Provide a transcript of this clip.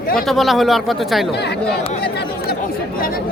কত বলা হলো আর কত চাইলো?